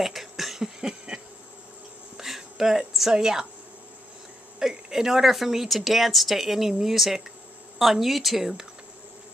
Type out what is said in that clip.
But so yeah, in order for me to dance to any music on YouTube,